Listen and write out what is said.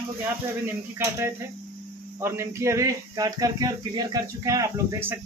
हम लोग यहाँ पे अभी निमकी काट रहे थे और निमकी अभी काट करके और क्लियर कर चुके हैं, आप लोग देख सकते।